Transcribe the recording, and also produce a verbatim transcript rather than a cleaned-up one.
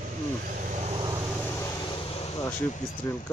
Ошибки стрелка.